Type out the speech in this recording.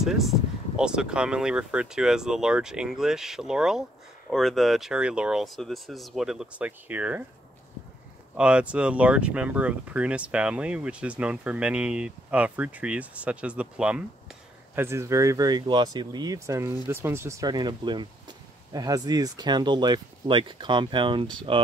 Also commonly referred to as the large English laurel or the cherry laurel. So this is what it looks like here. It's a large member of the Prunus family, which is known for many fruit trees, such as the plum. Has these very, very glossy leaves, and this one's just starting to bloom. It has these candle-like compound